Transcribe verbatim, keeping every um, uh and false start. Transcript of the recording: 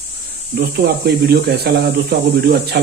दोस्तों आपको ये वीडियो कैसा लगा? दोस्तों आपको वीडियो अच्छा।